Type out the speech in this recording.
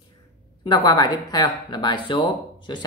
Chúng ta qua bài tiếp theo là bài số 6.